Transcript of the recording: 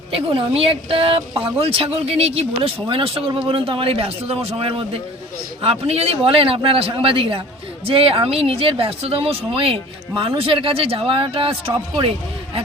দেখুন, আমি একটা পাগল ছাগলকে নিয়ে কি বলে সময় নষ্ট করবো বলুন তো? আমার এই ব্যস্ততম সময়ের মধ্যে আপনি যদি বলেন, আপনারা সাংবাদিকরা, যে আমি নিজের ব্যস্ততম সময়ে মানুষের কাছে যাওয়াটা স্টপ করে।